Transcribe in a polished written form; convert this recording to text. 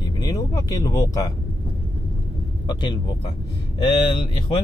بنين، وباقي البقع، باقي البقع. الاخوان.